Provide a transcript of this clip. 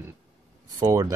forward.